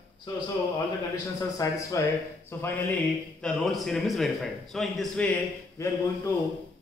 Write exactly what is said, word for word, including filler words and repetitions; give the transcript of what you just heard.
So, so all the conditions are satisfied. So finally the Rolle's theorem is verified. So in this way we are going to.